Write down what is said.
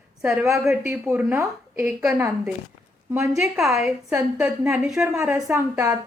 सर्वाघटी पूर्ण एक नांदे. म्हणजे काय? संत ज्ञानेश्वर महाराज सांगतात.